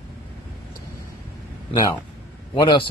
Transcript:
Now, what else